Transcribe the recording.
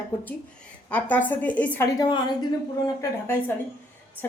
করছি। আর তার সাথে এই শাড়িটা আমার অনেক দিনের পুরোনো একটা ঢাকাই শাড়ি।